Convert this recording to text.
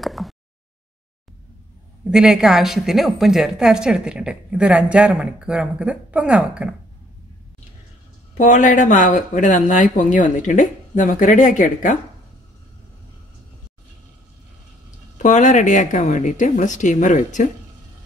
ഇതിലേക്ക് ആവശ്യത്തിന് ഉപ്പും ചേർത്ത് അരച്ചെടുത്തിട്ടുണ്ട്. ഇതൊരു 5-6 മണിക്കൂർ നമുക്കിത് പൊങ്ങാൻ വെക്കണം. പോളയുടെ മാവ് ഇവിടെ നന്നായി പൊങ്ങി വന്നിട്ടുണ്ട്. നമുക്ക് റെഡിയാക്കി എടുക്കാം. പോള റെഡിയാക്കാൻ വേണ്ടിയിട്ട് നമ്മൾ സ്റ്റീമർ വെച്ച്.